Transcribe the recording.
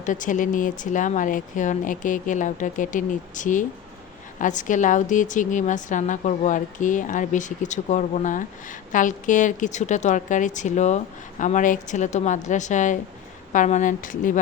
ছেলে নিয়েছিলাম আর এখন একে একে লাউটা কেটে নিচ্ছি। আজকে লাউ দিয়ে চিংড়ি মাছ রান্না করব আর কি, আর বেশি কিছু করব না। কালকের কিছুটা তরকারি ছিল। আমার এক ছেলে তো মাদ্রাসায় পার্মানেন্টলি।